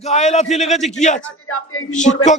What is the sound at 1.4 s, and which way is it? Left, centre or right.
Speech, left.